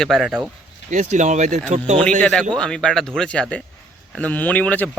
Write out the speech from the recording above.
পায়রাটাও এসেছিল আমার বাড়িতে ছোট্ট মণিটা দেখো, আমি পায়রাটা ধরেছি হাতে, একদম মণি মনে হচ্ছে।